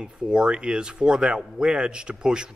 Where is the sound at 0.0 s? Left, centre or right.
Right.